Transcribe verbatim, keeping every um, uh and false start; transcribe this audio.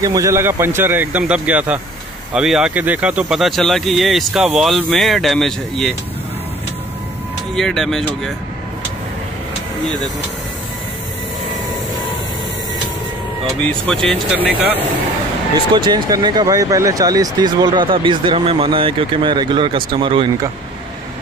मुझे लगा पंचर है, एकदम दब गया था। अभी आके देखा तो पता चला कि ये इसका वॉल्व में डैमेज है, ये ये डैमेज हो गया है, ये देखो। तो अभी इसको चेंज करने का इसको चेंज करने का भाई पहले चालीस तीस बोल रहा था, बीस दिरहम में माना है क्योंकि मैं रेगुलर कस्टमर हूँ इनका।